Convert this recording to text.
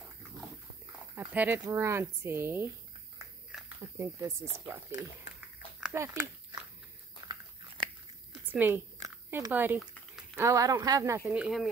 I petted Ronci. I think this is Fluffy. Fluffy. It's me. Hey, buddy. Oh, I don't have nothing. You hear me?